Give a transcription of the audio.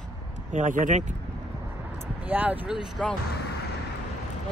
You like your drink? Yeah, it's really strong.